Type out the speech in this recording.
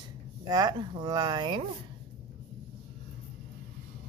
That line.